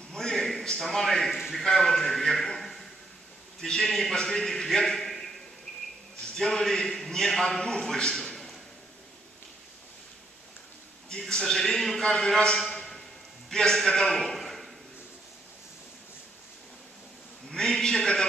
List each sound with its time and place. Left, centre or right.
0.1 s a sound: centre
1.5 s a man's voice: centre
6.3 s a man's voice: centre
11.1 s a man's voice: centre
12.5 s a sound: centre
13.5 s a man's voice: centre
17.5 s a man's voice: centre